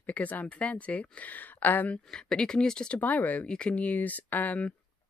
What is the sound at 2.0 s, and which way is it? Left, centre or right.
Speech, centre.